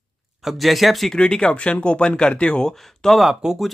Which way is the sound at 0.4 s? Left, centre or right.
Centre.